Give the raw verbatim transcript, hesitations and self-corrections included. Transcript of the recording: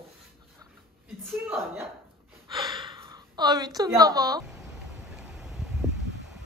미친 거 아니야? 아, 미쳤나봐.